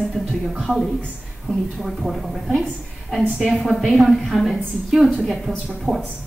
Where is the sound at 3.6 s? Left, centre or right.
Centre.